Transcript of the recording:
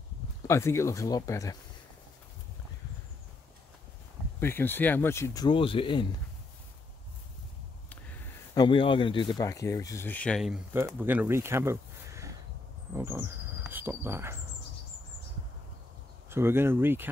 I think it looks a lot better. But you can see how much it draws it in. And we are going to do the back here, which is a shame, but we're going to recamo. Hold on, stop that. So we're going to recamo.